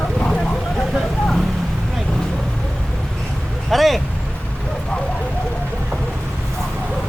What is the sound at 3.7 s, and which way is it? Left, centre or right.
Speech, centre.